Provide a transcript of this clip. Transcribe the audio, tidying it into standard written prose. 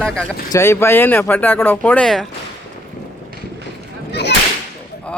જયભાઈ એને ફટાકડો ફોડે.